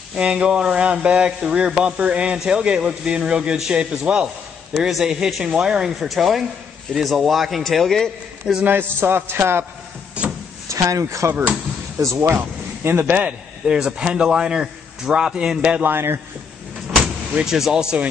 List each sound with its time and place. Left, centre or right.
0.1 s a man's voice: centre
4.7 s a man's voice: centre
5.9 s a man's voice: centre
8.6 s a man's voice: right
10.7 s speech: right
12.0 s speech: right
12.4 s a sound: right
13.7 s a man's voice: centre
15.8 s a man's voice: right
17.5 s a man's voice: centre